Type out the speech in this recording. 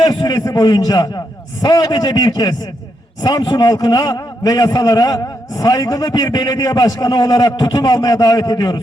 Süresi boyunca sadece bir kez Samsun halkına ve yasalara saygılı bir belediye başkanı olarak tutum almaya davet ediyoruz.